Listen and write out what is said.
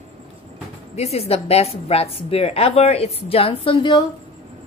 This is the best Bratz beer ever. It's Johnsonville.